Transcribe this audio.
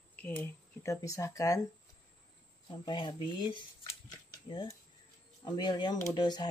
Okey, kita pisahkan sampai habis ya. Ambil yang muda sahaja.